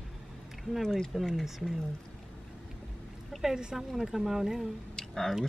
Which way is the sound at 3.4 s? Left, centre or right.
Centre.